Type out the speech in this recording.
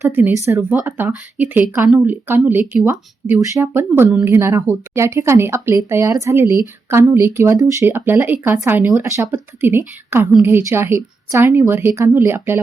पद्धतीने सर्व आता इथे कानुले किंवा दिवशे आपण बनवून घेणार आहोत. या ठिकाणी आपले तयार झालेले कानुले किंवा दिवशे आपल्याला एका चाळणीवर अशा पद्धतीने काढून घ्यायचे आहे. चाळणीवर हे कानुले आपल्याला.